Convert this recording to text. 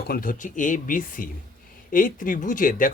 যখন ধরছি ABC, এই ত্রিভুজে দেখ।